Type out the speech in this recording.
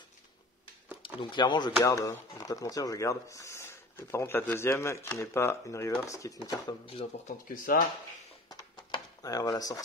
Donc clairement je garde, hein. Je vais pas te mentir, je garde. Et par contre la deuxième, qui n'est pas une reverse, qui est une carte un peu plus importante que ça. Allez, on va la sortir.